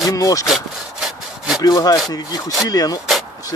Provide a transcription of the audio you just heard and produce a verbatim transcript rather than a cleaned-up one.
Немножко, не прилагаешь никаких усилий, оно все.